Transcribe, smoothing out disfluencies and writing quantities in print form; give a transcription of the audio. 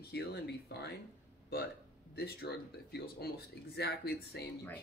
Heal and be fine, but this drug that feels almost exactly the same, you